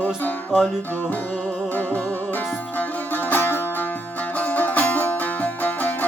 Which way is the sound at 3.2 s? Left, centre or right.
Left.